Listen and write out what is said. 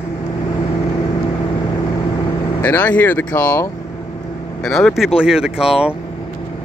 And I hear the call, and other people hear the call.